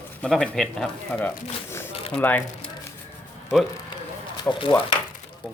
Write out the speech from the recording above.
มันต้องเผ็ดๆนะครับแล้วก็ น้ำลาย เฮ้ย ข้าวคั่ว